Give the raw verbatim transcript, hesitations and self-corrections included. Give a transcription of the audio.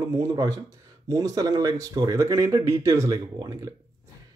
മൂന്ന് പ്രാവശ്യം മൂന്ന് സ്ഥലങ്ങളിലേക്ക് സ്റ്റോർ ചെയ്യുക. ഇതൊക്കെയാണ് ഇതിന്റെ ഡീറ്റെയിൽസിലേക്ക് പോവുകയാണെങ്കിൽ.